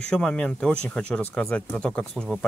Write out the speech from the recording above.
Еще моменты. Очень хочу рассказать про то, как служба.